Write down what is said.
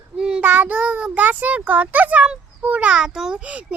দাদুর গাছে কত জাম্বুরা, তুমি।